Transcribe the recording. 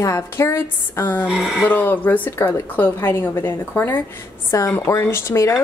We have carrots, little roasted garlic clove hiding over there in the corner, some orange tomatoes.